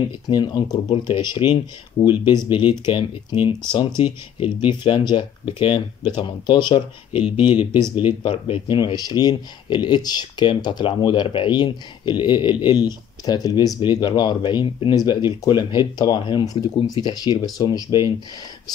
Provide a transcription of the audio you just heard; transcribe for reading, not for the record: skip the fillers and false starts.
2 anchor bolt 20، وال base plate كام؟ 2 سنتي. ال B فلانجة بكام؟ ب 18. ال B لل base plate ب 22. ال H كام بتاعت العمود؟ 40. ال L بتاعت ال base plate ب 44. بالنسبة دي ال column head، طبعا هنا المفروض يكون في تهشير بس هو مش باين. بس.